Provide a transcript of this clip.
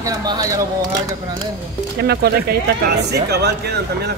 Ya me acordé que ahí está caliente. Así cabal quedan también las.